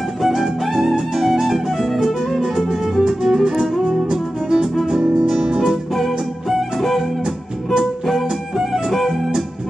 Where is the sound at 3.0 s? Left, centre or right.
Right.